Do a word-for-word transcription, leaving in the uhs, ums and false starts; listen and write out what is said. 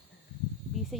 Busy.